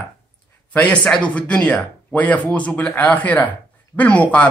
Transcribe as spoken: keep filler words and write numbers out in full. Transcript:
فيسعد في الدنيا ويفوز بالآخرة. بالمقابل.